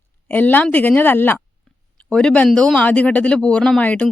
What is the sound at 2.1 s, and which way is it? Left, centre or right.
Speech, centre.